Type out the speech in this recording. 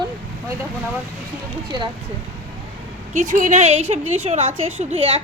ওই দেখুন আবার কি সুন্দর গুছিয়ে রাখছে। কিছুই না, এইসব জিনিস ওর আছে, শুধু এক।